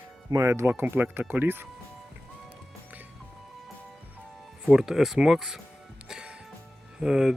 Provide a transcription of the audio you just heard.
Має два комплекта коліс. Ford S-Max.